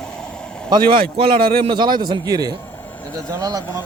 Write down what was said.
বাজি ভাই, কয়লাটা রে এমনি জ্বালাইতেছেন কি রে? এটা জ্বালা লাগবো না।